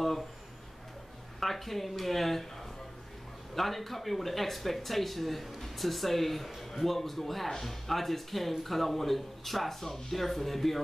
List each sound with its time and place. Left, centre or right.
1.4 s speech: centre
3.5 s speech: centre